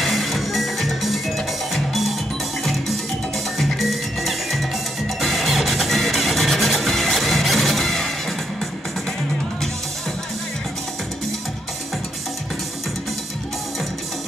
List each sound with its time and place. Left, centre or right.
0.0 s music: centre
3.5 s music: centre